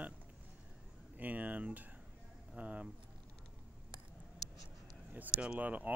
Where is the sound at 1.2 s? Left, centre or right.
Right.